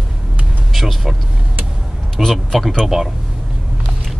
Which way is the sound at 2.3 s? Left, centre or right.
Centre.